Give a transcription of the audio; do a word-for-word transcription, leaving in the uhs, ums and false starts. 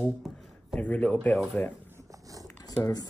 Every little bit of it. So.